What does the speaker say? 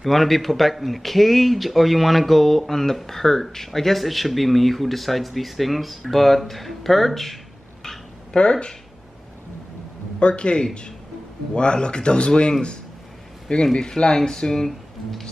You want to be put back in the cage or you want to go on the perch? I guess it should be me who decides these things. But perch? Perch? Or cage? Wow, look at those wings. You're going to be flying soon.